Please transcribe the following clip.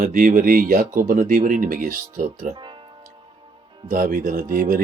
ದೇವರೇ, ಯಾಕೋಬನ ದೇವರೇ, ನಿಮಗೆ ಸ್ತೋತ್ರ. ದಾವೀದನ ದೇವರೇ.